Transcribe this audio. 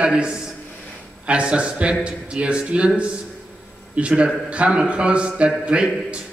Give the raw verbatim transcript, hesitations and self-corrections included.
Studies, I suspect, dear students, you should have come across that great.